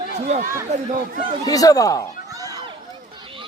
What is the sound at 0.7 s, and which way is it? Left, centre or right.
Speech, right.